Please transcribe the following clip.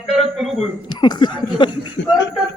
करत करू बोलू. करतात.